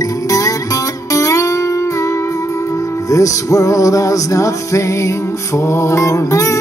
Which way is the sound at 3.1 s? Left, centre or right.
Left.